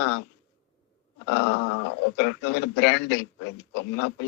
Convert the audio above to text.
ఒక రకమైన బ్రాండ్ అయిపోయింది. కొమ్మనాపల్లి.